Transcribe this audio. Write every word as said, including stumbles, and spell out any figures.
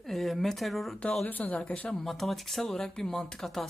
E, math error'da alıyorsanız arkadaşlar, matematiksel olarak bir mantık hatası.